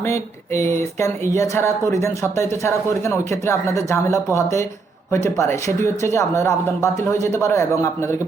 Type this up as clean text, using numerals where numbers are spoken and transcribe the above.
Scan ইয়া ছাড়া করে দেন, সত্যায়িত ছাড়া করে দেন, ওই ক্ষেত্রে আপনাদের ঝামেলা পোহাতে হতে পারে। সেটি হচ্ছে যে আপনাদের আবেদন বাতিল হয়ে যেতে পারে এবং আপনাদেরকে।